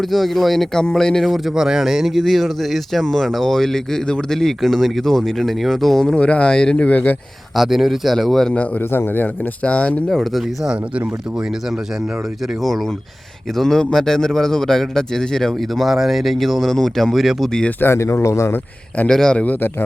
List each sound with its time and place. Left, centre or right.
0.0 s speech: centre
1.2 s speech: centre
6.1 s speech: left
7.5 s speech: centre
8.8 s a man's voice: left
9.6 s speech: left
10.1 s speech: centre
13.6 s a man's voice: centre
17.7 s a man's voice: left
17.9 s speech: left
19.0 s a man's voice: centre